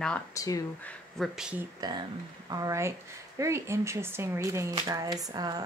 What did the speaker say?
Not to repeat them. All right. Very interesting reading, you guys.